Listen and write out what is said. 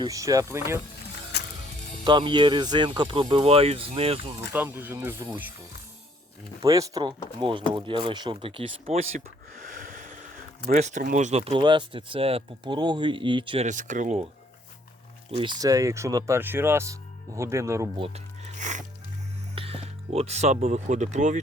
Зчеплення. Там є резинка, пробивають знизу, ну там дуже незручно. Бистро можна, от я знайшов такий спосіб. Бистро можна провести це по порогу і через крило. Тобто це, якщо на перший раз, година роботи. От з саби виходить провід.